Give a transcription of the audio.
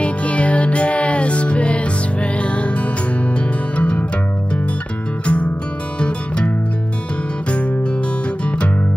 Your dad's best friend.